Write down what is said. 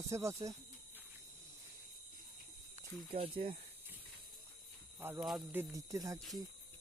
আশেপাশে। ঠিক আছে, আরও আপডেট দিতে থাকছি।